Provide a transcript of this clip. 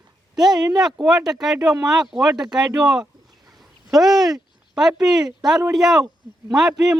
તે એને કોટ કાઢ્યો માં, કોટ કાઢ્યો. હે પાપી દારૂડિયાવ, માફી.